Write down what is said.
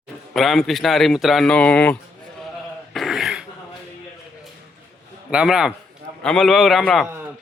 रामकृष्ण हरी मित्रांनो, राम राम. अमोल भाऊ, राम राम.